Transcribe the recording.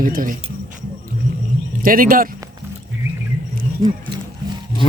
ভিতরে। এদিক ধর।